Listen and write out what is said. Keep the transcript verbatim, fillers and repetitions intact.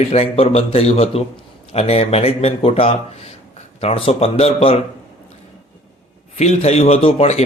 Rank પર બંધ થયું હતું અને મેનેજમેન્ટ કોટા ત્રણસો પંદર પર ફિલ થયું હતું, પણ એ.